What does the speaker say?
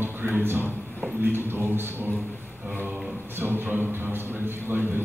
Create some little dogs or self-driving cars or anything like that.